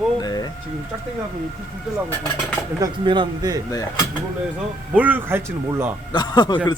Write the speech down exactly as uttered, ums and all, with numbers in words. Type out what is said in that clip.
네. 지금 짝대기하고 이 쿵쿵 떼려고 지금 연장 준비해놨는데 네. 이걸로 해서 뭘 갈지는 몰라. 그렇죠.